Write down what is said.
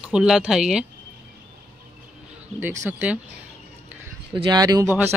खुला था ये, देख सकते हैं। तो जा रही हूँ, बहुत।